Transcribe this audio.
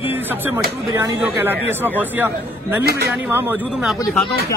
सबसे मशहूर बिरयानी जो कहलाती है इस वक्त गौसिया नल्ली बिरयानी, वहाँ मौजूद हूँ। मैं आपको दिखाता हूँ क्या।